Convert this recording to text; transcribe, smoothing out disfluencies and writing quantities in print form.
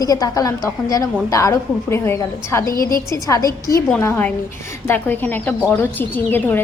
দিকে তাকালাম তখন যেন মনটা আরও ফুরফুরে হয়ে গেল। ছাদে গিয়ে দেখছি ছাদে কি বোনা হয়নি। দেখো এখানে একটা বড় চিচিঙ্গে ধরে।